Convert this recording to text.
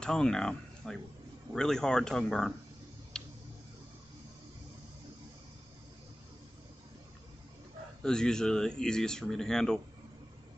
Tongue now, like really hard tongue burn. Those are usually the easiest for me to handle.